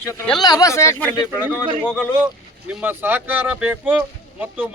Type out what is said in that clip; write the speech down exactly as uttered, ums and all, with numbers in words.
ಎಲ್ಲ ಅಭಾಸ ಯಾಕೆ ಮಾಡ್ತೀರಿ? ಬೆಳಗಾವಿಗೆ ಹೋಗಲು ನಿಮ್ಮ ಸಹಕಾರ ಬೇಕು ಮತ್ತು.